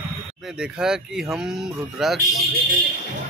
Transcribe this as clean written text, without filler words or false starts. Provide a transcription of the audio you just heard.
आपने देखा कि हम रुद्राक्ष।